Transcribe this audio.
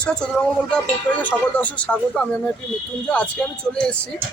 চতুরঙ্গ কলকাতা পক্ষ থেকে সকল দর্শক স্বাগত। আমি আপনার প্রিয় মৃত্যুঞ্জয়। আজকে আমি চলে এসেছি।